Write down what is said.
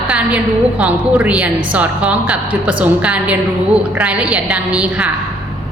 การเรียนรู้ของผู้เรียนสอดคล้องกับจุดประสงค์การเรียนรู้รายละเอียดดังนี้ค่ะ